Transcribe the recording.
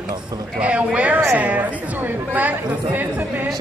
And whereas to reflect the sentiment